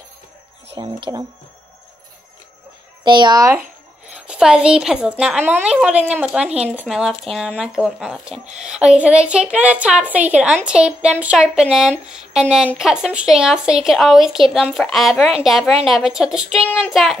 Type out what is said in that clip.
Okay, let me get them. They are fuzzy pencils. Now, I'm only holding them with one hand. It's my left hand. I'm not good with my left hand. Okay, so they're taped at the top so you can untape them, sharpen them, and then cut some string off so you can always keep them forever and ever and ever till the string runs out.